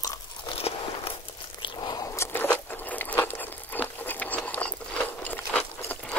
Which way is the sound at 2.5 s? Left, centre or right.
Left.